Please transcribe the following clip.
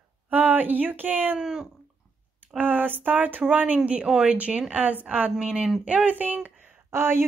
You can start running the origin as admin and everything. You